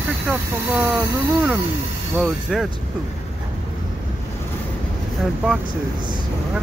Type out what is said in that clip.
Picked up aluminum loads there too. And boxes. I